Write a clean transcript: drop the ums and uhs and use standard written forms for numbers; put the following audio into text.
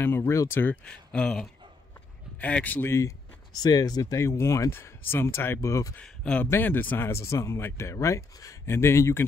A realtor actually says that they want some type of bandit signs or something like that, right? And then you can